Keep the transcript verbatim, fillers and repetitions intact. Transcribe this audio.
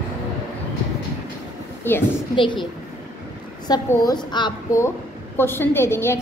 Yes, देखिए, suppose आपको question दे देंगे।